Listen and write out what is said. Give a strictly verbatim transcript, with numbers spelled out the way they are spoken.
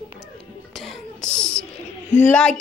Dance like.